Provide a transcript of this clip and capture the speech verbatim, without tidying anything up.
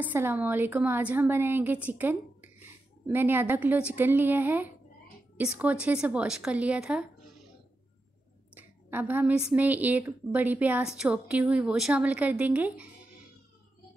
अस्सलामुअलैकुम। आज हम बनाएंगे चिकन। मैंने आधा किलो चिकन लिया है, इसको अच्छे से वॉश कर लिया था। अब हम इसमें एक बड़ी प्याज चॉप की हुई वो शामिल कर देंगे।